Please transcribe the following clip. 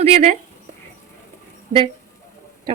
দিয়ে দে দে।